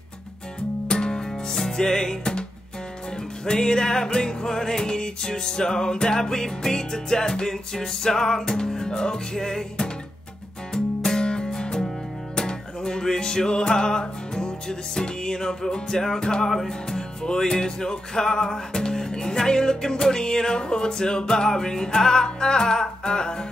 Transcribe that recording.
Stay and play that Blink 182 song that we beat to death in Tucson. Okay. I don't break your heart. Moved to the city in a broke down car, and 4 years no car. And now you're looking pretty in a hotel bar, and I.